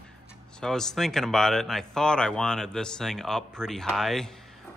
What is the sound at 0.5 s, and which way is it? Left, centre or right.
Speech, centre.